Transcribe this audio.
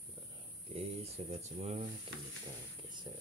Oke sobat semua, kita geser.